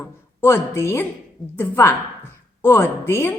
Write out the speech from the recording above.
1, 2. 1.